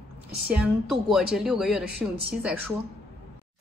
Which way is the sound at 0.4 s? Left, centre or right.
Centre.